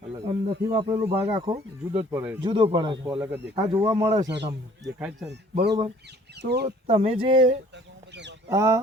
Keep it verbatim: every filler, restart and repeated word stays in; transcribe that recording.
અલગ. અને નથી વાપરેલું ભાગ આખો જુદો જ પડે છે. જુદો પડે છે. આખો અલગ જ દેખાય. આ જોવા મળે છે તમને. દેખાય જ છે ને. બરોબર. તો તમે જે આ.